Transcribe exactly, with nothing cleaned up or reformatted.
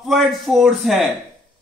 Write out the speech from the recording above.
Upward force है।